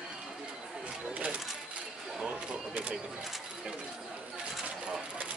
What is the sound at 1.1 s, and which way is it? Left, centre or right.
Speech, right.